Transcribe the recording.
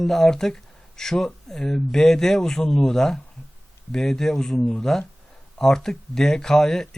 Artık şu BD uzunluğu da artık DK'ya.